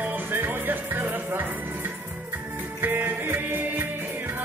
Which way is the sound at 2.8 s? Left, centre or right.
Right.